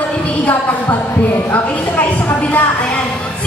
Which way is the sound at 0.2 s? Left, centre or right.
Left.